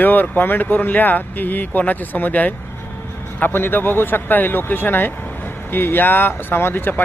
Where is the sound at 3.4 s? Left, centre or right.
Left.